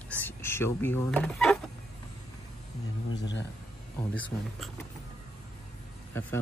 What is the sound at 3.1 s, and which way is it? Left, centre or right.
Speech, left.